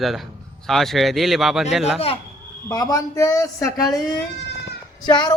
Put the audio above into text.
दादा, सहा शेळ्या दिले बाबा त्यांना. दादा, बाबां ते सकाळी 4.